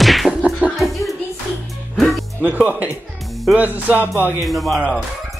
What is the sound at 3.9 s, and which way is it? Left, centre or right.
Speech, right.